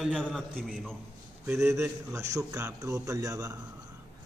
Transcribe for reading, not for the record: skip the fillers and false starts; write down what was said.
Tagliata un attimino, vedete la short cut l'ho tagliata.